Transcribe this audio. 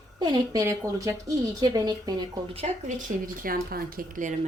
Benek benek olacak. İyice benek benek olacak ve çevireceğim pankeklerimi.